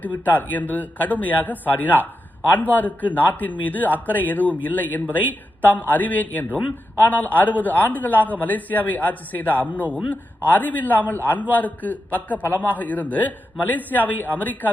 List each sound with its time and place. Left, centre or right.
0.0 s a man's voice: left